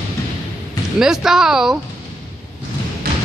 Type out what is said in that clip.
Mr. Ho.